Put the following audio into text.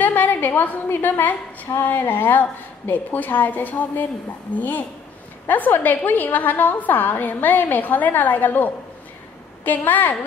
ด้วยไหมเด็กๆว่าเครื่องบินด้วยไหมใช่แล้ว เด็กผู้ชายจะชอบเล่นแบบนี้ แล้วส่วนเด็กผู้หญิงล่ะคะน้องสาวเนี่ยไม่เมเขาเล่นอะไรกันลูก เก่งมาก。